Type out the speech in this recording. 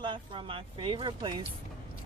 Left from my favorite place.